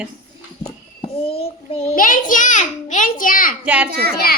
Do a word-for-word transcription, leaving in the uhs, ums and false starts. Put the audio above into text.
એક, બે, બેન, ચાર. બેન, ચાર. ચાર છોકરા.